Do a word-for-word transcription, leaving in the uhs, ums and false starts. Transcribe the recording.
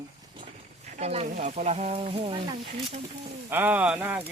ฝรั่ง ฝรั่ง ฝรั่งสีชมพู อ่าน่า